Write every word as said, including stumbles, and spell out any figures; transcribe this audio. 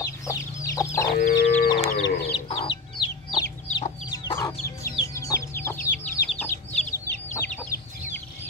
(no speech)